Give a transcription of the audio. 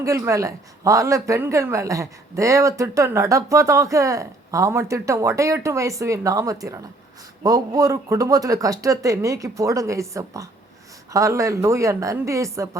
ஆண்கள் மேலே, ஆள பெண்கள் மேலே தேவ திட்டம் நடப்பதாக. ஆமன் திட்டம் உடையட்டும் இயேசுவின் நாமத்தினால. ஒவ்வொரு குடும்பத்தில் கஷ்டத்தை நீக்கி போடுங்க ஏசப்பா. ஹல்லேலூயா. நன்றி ஏசப்பா.